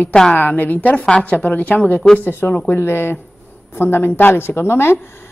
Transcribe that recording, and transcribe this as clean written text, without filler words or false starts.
Novità nell'interfaccia, però diciamo che queste sono quelle fondamentali secondo me.